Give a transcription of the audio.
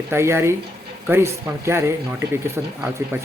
તૈયારી કરીશ, પણ ક્યારે? નોટિફિકેશન આવશે પછી.